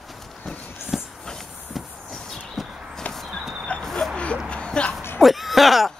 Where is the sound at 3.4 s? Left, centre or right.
Centre.